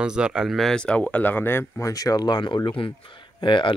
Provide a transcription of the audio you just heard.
منظر الماعز أو الأغنام، وإن شاء الله هنقول لكم.